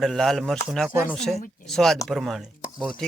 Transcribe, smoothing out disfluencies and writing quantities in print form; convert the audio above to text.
લાલ મરચું નાખવાનું છે સ્વાદ પ્રમાણે, બહુ.